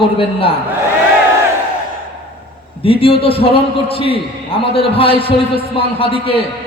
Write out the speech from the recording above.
করবেন না। দ্বিতীয়ত স্মরণ করছি আমাদের ভাই শরীফ ওসমান হাদিকে।